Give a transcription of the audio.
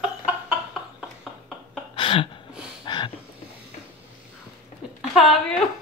Have you?